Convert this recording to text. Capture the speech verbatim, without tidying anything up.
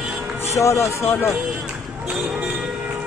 চলো চলো।